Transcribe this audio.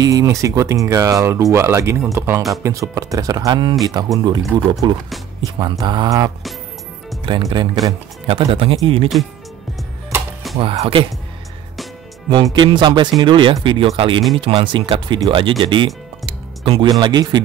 Misi gue tinggal 2 lagi nih untuk melengkapi Super Treasure Hunt di tahun 2020. Ih, mantap. Keren, keren, keren. Ternyata datangnya ini cuy. Wah, oke. Mungkin sampai sini dulu ya video kali ini. Ini cuman singkat video aja, jadi tungguin lagi video.